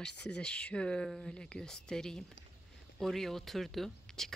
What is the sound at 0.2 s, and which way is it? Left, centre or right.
Speech, centre.